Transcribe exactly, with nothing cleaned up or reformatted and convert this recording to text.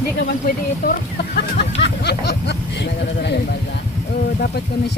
Hindi ka man pwede itor. Wala ka na talaga basa. Oh, dapat ko na siya.